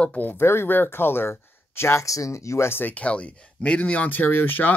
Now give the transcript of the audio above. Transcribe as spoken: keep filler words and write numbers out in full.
Purple, very rare color, Jackson U S A Kelly. Made in the Ontario shop.